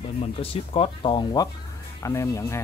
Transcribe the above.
Bên mình có ship code toàn quốc, anh em nhận hàng.